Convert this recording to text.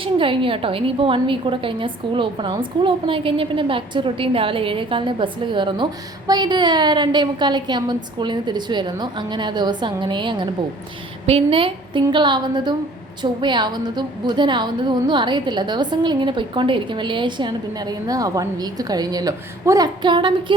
കഴിഞ്ഞു കേട്ടോ. ഇനിയിപ്പോൾ 1 വീക്ക് കൂടെ കഴിഞ്ഞാൽ സ്കൂൾ ഓപ്പൺ ആവും. സ്കൂൾ ഓപ്പൺ ആയി കഴിഞ്ഞാൽ പിന്നെ back to routine. രാവിലെ 7:15 ബസ്സിൽ കയറുന്നു, വൈകിട്ട് 2:45 ആകുമ്പം സ്കൂളിൽ നിന്ന് തിരിച്ചു വരുന്നു. അങ്ങനെ ആ ദിവസം അങ്ങനെ അങ്ങനെ പോകും. പിന്നെ തിങ്കളാവുന്നതും ചൊവ്വയാവുന്നതും ബുധനാവുന്നതും ഒന്നും അറിയത്തില്ല. ദിവസങ്ങളിങ്ങനെ പോയിക്കൊണ്ടേയിരിക്കും. വെള്ളിയാഴ്ചയാണ് പിന്നെ അറിയുന്നത് ആ 1 വീക്ക് കഴിഞ്ഞല്ലോ. ഒരു അക്കാഡമിക്.